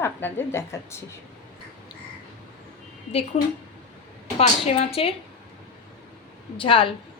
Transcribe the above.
আপনাদের দেখাচ্ছি। দেখুন পার্শে মাছের ঝাল।